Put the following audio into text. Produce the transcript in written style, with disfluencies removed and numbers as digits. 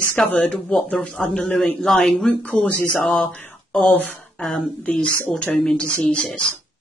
Discovered what the underlying root causes are of these autoimmune diseases.